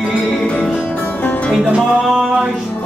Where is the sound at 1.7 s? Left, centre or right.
Right.